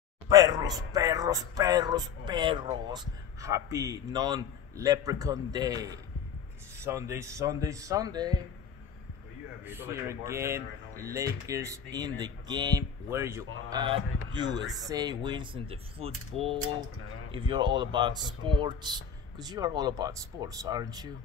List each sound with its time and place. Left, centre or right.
0.3 s speech: centre
9.7 s speech: centre